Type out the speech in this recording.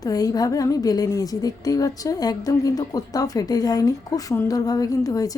তো এইভাবে আমি বেলে নিয়েছি, দেখতেই পাচ্ছ একদম কিন্তু কোথাও ফেটে যায়নি, খুব সুন্দরভাবে কিন্তু হয়েছে।